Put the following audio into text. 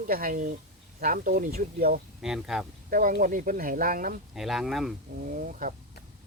จะให้สามตัวนี่ชุดเดียว แม่นครับ แต่ว่างวดนี้เพิ่นให้ล่างน้ำ ให้ล้างน้ำ โอ้ครับ